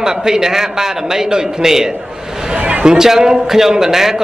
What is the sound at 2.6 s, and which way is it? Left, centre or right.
A man's voice, right.